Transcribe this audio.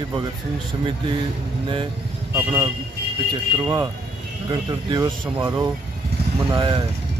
भगत सिंह समिति ने अपना 75वां गणतंत्र दिवस समारोह मनाया है।